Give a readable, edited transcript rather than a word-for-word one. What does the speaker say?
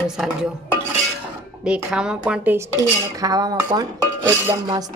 શાક જો દેખાવામાં પણ ટેસ્ટી અને ખાવામાં પણ એકદમ મસ્ત.